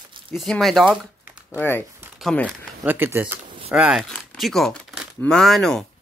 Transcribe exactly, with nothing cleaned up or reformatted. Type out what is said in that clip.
You see my dog? Alright, come here. Look at this. Alright, Chico, mano.